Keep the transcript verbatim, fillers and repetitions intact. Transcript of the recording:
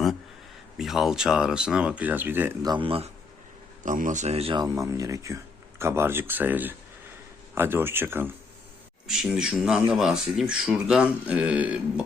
Bir hal çağrısına bakacağız. Bir de damla damla sayacı almam gerekiyor. Kabarcık sayacı. Hadi hoşça kalın. Şimdi şundan da bahsedeyim. Şuradan e,